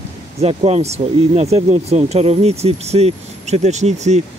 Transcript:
Za kłamstwo. I na zewnątrz są czarownicy, psy, przetecznicy.